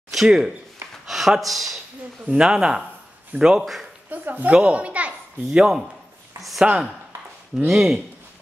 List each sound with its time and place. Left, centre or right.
0.1 s a sound: centre
1.0 s speech: centre
2.4 s a man's voice: centre
4.1 s a child's voice: right
5.5 s a man's voice: centre